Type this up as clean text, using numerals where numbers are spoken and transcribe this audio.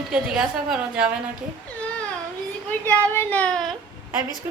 জিজ্ঞাসা করো যাবে নাকি? বিস্কুট যাবে না। এই বিস্কুট।